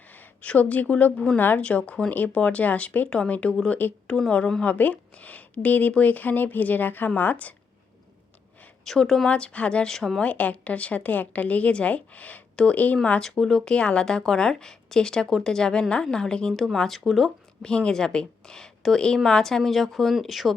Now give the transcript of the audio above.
সবজিগুলো ভুনার যখন এ পর্যায়ে আসবে, টমেটোগুলো একটু নরম হবে, দিয়ে দিব এখানে ভেজে রাখা মাছ। ছোট মাছ ভাজার সময় একটার সাথে একটা লেগে যায়, তো এই মাছগুলোকে আলাদা করার চেষ্টা করতে যাবেন না, নাহলে কিন্তু মাছগুলো ভেঙে যাবে। তো এই মাছ আমি যখন